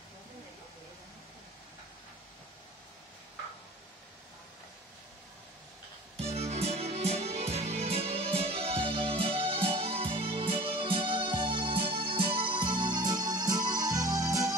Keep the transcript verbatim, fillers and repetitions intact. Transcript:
Cái này còn vậy là hết rồi.